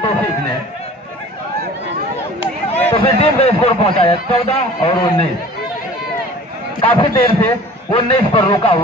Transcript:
तौफीक ने। तो फिर टीम का स्कोर पहुंचाया 14 और 19। काफी देर से 19 पर रोका हुआ।